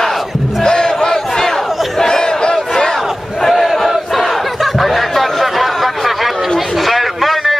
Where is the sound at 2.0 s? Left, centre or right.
Left.